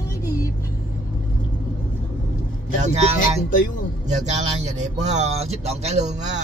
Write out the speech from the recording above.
Nhờ ca Lan, nhờ ca Lan và Điệp á, trích đoạn cải lương á.